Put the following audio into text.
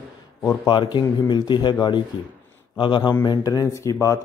और पार्किंग भी मिलती है गाड़ी की। अगर हम मेंटेनेंस की बात।